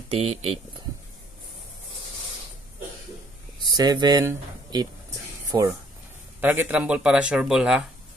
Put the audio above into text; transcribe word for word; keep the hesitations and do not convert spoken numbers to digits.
Eight. Seven, eight, four. Target rumble para sure ball ha.